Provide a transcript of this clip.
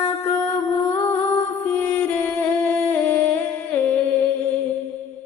কভু ফিরে।